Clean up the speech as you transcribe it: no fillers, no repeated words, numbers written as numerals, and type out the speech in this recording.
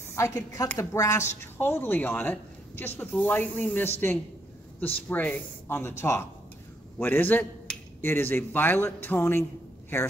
I could cut the brass totally on it just with lightly misting the spray on the top. What is it? It is a violet toning hair.